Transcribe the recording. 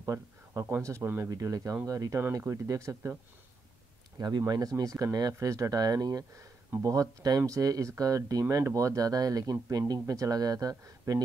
पर और कौन सा पर मैं वीडियो लेके आऊँगा। Return on equity देख सकते हो कि अभी माइनस में, इसका नया फ्रेश डाटा आया नहीं है। बहुत टाइम से इसका डिमांड बहुत ज़्यादा है, लेकिन पेंडिंग में चला गया था। पेंडिंग।